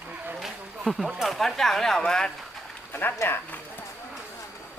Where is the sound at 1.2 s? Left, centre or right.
Centre.